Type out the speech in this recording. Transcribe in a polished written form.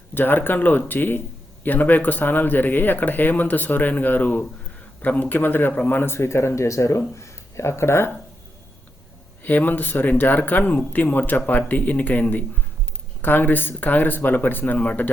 జార్ఖండ్లో వచ్చి 81 స్థానాలు జరిగాయి. అక్కడ హేమంత్ సోరెన్ గారు ముఖ్యమంత్రిగా ప్రమాణ స్వీకారం చేశారు. అక్కడ హేమంత్ సోరెన్ జార్ఖండ్ ముక్తి మోర్చా పార్టీ ఎన్నికైంది. కాంగ్రెస్ బలపరిచింది అనమాట.